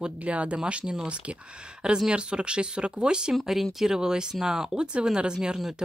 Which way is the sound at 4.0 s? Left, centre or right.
Centre.